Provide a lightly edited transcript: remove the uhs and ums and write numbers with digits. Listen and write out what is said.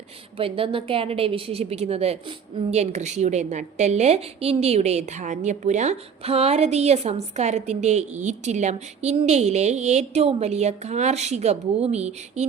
അപ്പോൾ എന്തെന്നൊക്കെയാണ് വിശേഷിപ്പിക്കുന്നത്? ഇന്ത്യൻ കൃഷിയുടെ നട്ടെല്ല്, ഇന്ത്യയുടെ ധാന്യപ്പുര, ഭാരതീയ സംസ്കാരത്തിന്റെ ഈറ്റില്ലം, ഇന്ത്യയിലെ ഏറ്റവും വലിയ കാർഷിക ഭൂമി,